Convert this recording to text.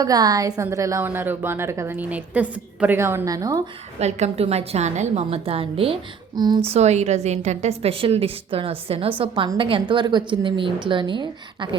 Guys, అందరూ ఎలా ఉన్నారు? బాగున్నారు కదా? నేనైతే సూపర్గా ఉన్నాను. Welcome to my channel Mamata అండి. సో ఈరోజు ఏంటంటే స్పెషల్ డిష్తో వస్తాను. సో పండగ ఎంతవరకు వచ్చింది మీ ఇంట్లోని? నాకు.